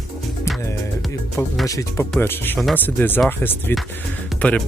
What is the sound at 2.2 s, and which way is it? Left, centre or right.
Speech, left.